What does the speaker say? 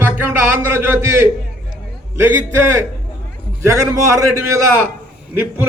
పక్కన ఆంధ్రజ్యోతి లెగిస్తే జగన్మోహన్ రెడ్డి మీద నిప్పులు.